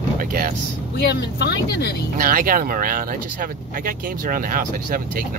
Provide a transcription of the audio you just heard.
I guess. We haven't been finding any. No, I got them around. I just haven't. I got games around the house. I just haven't taken them.